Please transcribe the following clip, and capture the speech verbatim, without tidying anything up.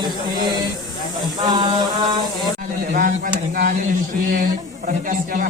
శ్రియే ప్రత్యస్య.